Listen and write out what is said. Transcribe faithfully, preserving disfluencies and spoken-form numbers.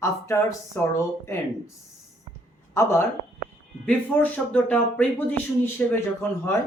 After sorrow ends. আবার before শব্দটা preposition হিসেবে যখন হয়।